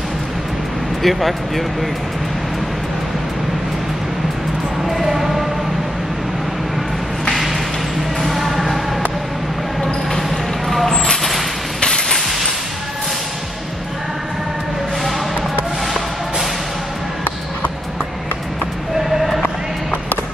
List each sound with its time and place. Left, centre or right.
1.0 s speech: centre
4.8 s basketball bounce: centre
8.2 s music: centre
10.7 s vehicle: centre
11.8 s music: centre
19.4 s music: left